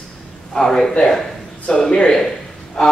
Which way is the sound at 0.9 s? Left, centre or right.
Centre.